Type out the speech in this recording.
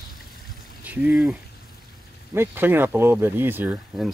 To make cleanup a little bit easier and